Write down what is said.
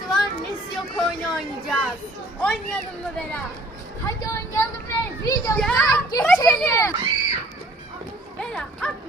Var nesi yok oyunu oynayacağız. Oynayalım mı Bera? Hadi oynayalım ve videoya geçelim. Bera.